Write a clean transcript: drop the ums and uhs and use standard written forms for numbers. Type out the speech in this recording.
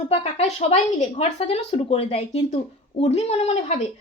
রূপা, কাকাই সবাই মিলে ঘর সাজানো শুরু করে দেয়। কিন্তু উর্মি মনে মনে ভাবে,